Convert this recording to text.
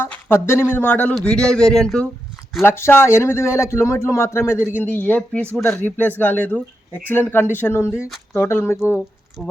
18 model, VDI variant, 1,08,000 కిలోమీటర్లు మాత్రమే తిరిగింది. ఏ పీస్ కూడా రీప్లేస్ కాలేదు. ఎక్సలెంట్ కండిషన్ ఉంది. టోటల్ మీకు.